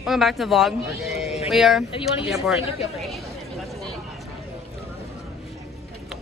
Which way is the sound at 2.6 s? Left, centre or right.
Left.